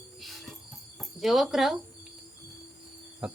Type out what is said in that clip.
जेवक राव.